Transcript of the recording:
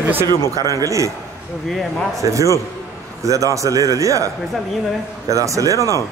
Você viu meu carango ali? Eu vi, é massa. Você viu? Quiser dar uma acelera ali, ó? Coisa linda, né? Quer dar uma acelera ou não?